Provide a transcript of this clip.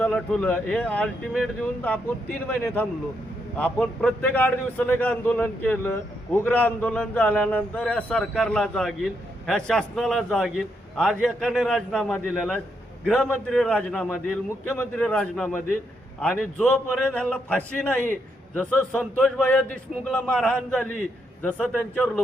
ठेवलं. हे अल्टिमेट देऊन आपण 3 महिने थांबलो. आपण प्रत्येक 8 दिवसाला एक आंदोलन केलं. उग्र आंदोलन झाल्यानंतर या सरकारला जाग येईल, ह्या शासनाला जाग येईल. आज एकाने राजीनामा दिलेला आहे, गृहमंत्री राजीनामा देईल, मुख्यमंत्री राजीनामा देईल आणि जोपर्यंत ह्यांना फाशी नाही, जसं संतोषभाई देशमुखला मारहाण झाली, जसं त्यांच्यावर.